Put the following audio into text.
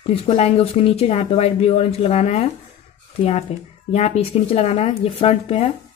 तो इसको लाएंगे उसके नीचे जहाँ पे white blue orange लगाना है। तो यहाँ पे इसके नीचे लगाना है, ये फ्रंट पे है।